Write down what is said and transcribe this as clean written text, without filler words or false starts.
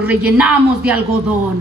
Rellenamos de algodón.